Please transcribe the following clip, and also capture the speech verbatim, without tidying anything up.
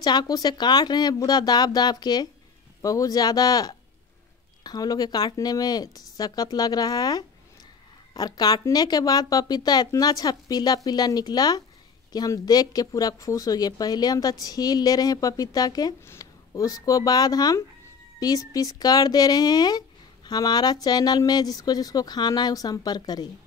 चाकू से काट रहे हैं पूरा दाब दाब के, बहुत ज़्यादा हम लोग के काटने में सख्त लग रहा है। और काटने के बाद पपीता इतना अच्छा पीला पीला निकला कि हम देख के पूरा खुश हो गए। पहले हम तो छील ले रहे हैं पपीता के, उसको बाद हम पीस पीस कर दे रहे हैं। हमारा चैनल में जिसको जिसको खाना है वो संपर्क करिए।